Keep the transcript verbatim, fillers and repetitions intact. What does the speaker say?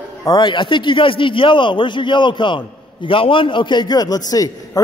All right, I think you guys need yellow. Where's your yellow cone? You got one? Okay, good. Let's see.